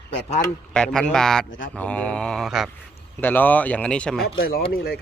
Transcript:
8,000 8,000 บาท นะครับ อ๋อครับ แต่ล้ออย่างอันนี้ใช่ไหม ครับได้ล้อนี่เลย。